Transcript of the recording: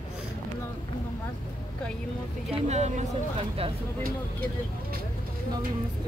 No, nomás caímos y ya nada más el trancazo. No vimos quiénes. No vimos.